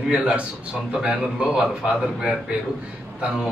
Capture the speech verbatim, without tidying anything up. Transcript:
NVL arts సొంత బ్యానర్లో వాళ్ళ ఫాదర్ గారి పేరు తను.